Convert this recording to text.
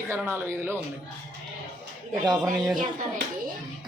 కరణాల వీధిలో ఉంది. పిఠాపురం నియోజకవర్గం.